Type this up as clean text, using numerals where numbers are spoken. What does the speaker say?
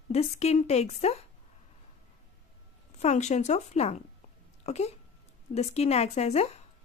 The skin takes the functions of lung. Okay, the skin acts as a